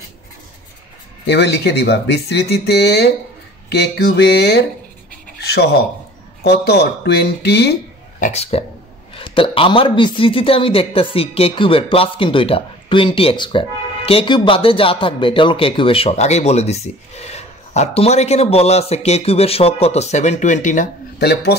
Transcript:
এবার লিখে দিবা, বিস্তৃতিতে কে কিউবের সহগ কত? 20 x square. তাহলে আমার বিস্তৃতিতে আমি দেখতেছি কে কিউবের প্লাস কিন্তু এটা 20 x square, কে কিউব বাদে যা থাকবে এটা হলো কে কিউবের সহগ, আগেই বলে দিছি। আর তোমার এখানে বলা আছে কে কিউবের সহগ কত? 720 না? তাহলে।